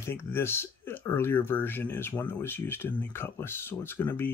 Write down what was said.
I think this earlier version is one that was used in the Cutlass, so it's going to be